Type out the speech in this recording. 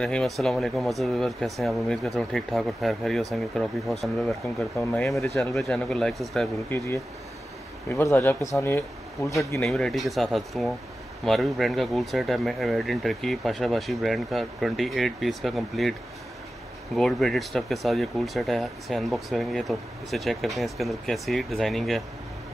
रहीम। अस्सलाम वालेकुम मज़हब व्यूअर, कैसे हैं आप? उम्मीद करता हूँ ठीक ठाक और खैर खैरियत होंगे। क्रॉकरी हाउस में welcome करता हूँ। नए मेरे चैनल पे, चैनल को लाइक सब्सक्राइब जरूर कीजिए। व्यूअर्स, आज आपके सामने कूल सेट की नई वैरायटी के साथ हाजिर हूँ। मारवी ब्रांड का कूल सेट है, made in Turkey, Pasha बाशी brand का 28 पीस का complete gold plated stuff के साथ ये कूल सेट है। इसे अनबॉक्स करेंगे तो इसे चेक करते हैं इसके अंदर कैसी डिज़ाइनिंग है।